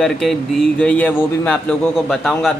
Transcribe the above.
करके दी गई है वो भी मैं आप लोगों को बताऊंगा।